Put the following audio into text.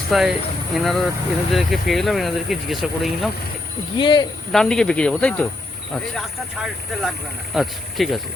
রাস্তায় এনাদেরকে পেয়ে গেলাম, এনাদেরকে জিজ্ঞাসা করে নিলাম। গিয়ে ডান দিকে বেঁকে যাবো, তাই তো? আচ্ছা। রাস্তা ছাড়তে লাগবে না। আচ্ছা, ঠিক আছে।